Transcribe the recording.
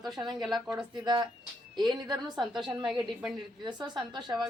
ಸಂತೋಷ ನಂಗೆಲ್ಲ ಕೊಡಿಸ್ತಿದ್ದ. ಏನಿದ್ರು ಸಂತೋಷನ ಮ್ಯಾಗೆ depend ಇರ್ತಿದ್ದ. So ಸಂತೋಷ ಯಾವಾಗ.